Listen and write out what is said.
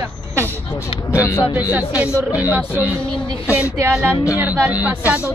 No sabes haciendo rimas, soy un indigente, a la mierda al pasado.